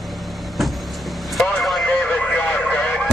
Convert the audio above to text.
Doors on Davis Drive, go ahead.